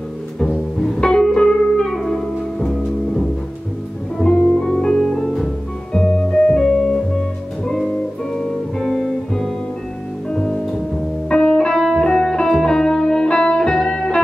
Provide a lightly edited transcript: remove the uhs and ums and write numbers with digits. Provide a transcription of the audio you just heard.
(no speech)